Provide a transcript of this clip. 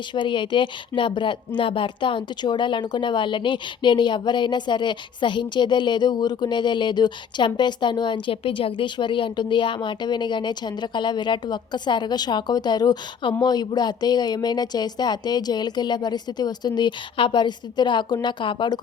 అయితే నా భర్త అంతు చూడాలనుకున్న వాళ్ళని నేను ఎవరైనా సరే సహించేదే లేదు, ఊరుకునేదే లేదు, చంపేస్తాను అని చెప్పి జగదీశ్వరి అంటుంది. ఆ మాట వినగానే చంద్రకళ, విరాట్ ఒక్కసారిగా షాక్ అవుతారు. అమ్మో, ఇప్పుడు అత్తయ్య ఏమైనా చేస్తే అత్తయ్య జైలుకి వెళ్ళే పరిస్థితి వస్తుంది. ఆ పరిస్థితి రాకుండా కాపాడుకో.